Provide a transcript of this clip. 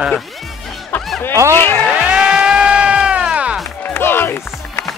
Oh! Yeah! Nice!